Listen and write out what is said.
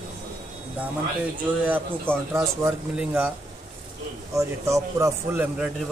दामन पे जो है आपको कॉन्ट्रास्ट वर्क मिलेगा और ये टॉप पूरा फुल एम्ब्रॉयडरी।